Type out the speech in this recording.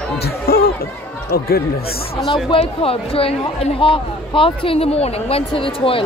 Oh goodness. And I woke up during 2:30 in the morning, went to the toilet.